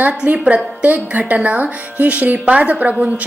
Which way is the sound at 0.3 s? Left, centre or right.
Right.